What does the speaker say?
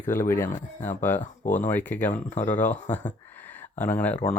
Video ആണ്. അപ്പോൾ പോകുന്ന വഴിക്കൊക്കെ അവൻ ഓരോരോ അവനങ്ങനെ.